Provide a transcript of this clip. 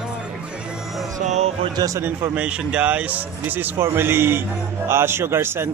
So for just an information guys, this is formerly Sugar Center.